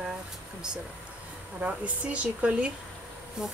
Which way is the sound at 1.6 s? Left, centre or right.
Right.